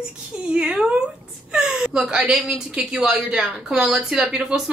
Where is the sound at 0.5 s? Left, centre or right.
Centre.